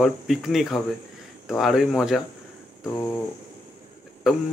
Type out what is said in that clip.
Picnic হবে, তো আরোই মজা। তো।